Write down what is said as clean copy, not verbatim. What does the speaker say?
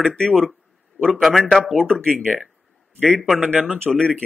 ஒரு கமெண்டா போட்டிருக்கீங்க, கைட் பண்ணுங்கன்னு சொல்லியிருக்கீங்க.